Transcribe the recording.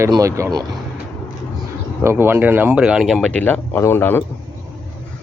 നോക്കിക്കോളണം. നമുക്ക് വണ്ടിയുടെ നമ്പർ കാണിക്കാൻ പറ്റില്ല, അതുകൊണ്ടാണ്.